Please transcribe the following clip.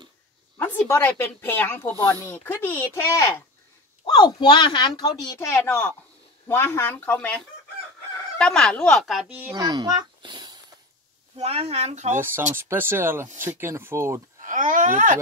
มันสิบ่ได้เป็นแผงผู้บ่นี่ คือดีแท้ โอ้ หัวอาหารเขาดีแท้เนาะ หัวอาหารเขาแหม ตะหมาลวกกะดีคักวะ หัวอาหารเขา There's some special chicken food with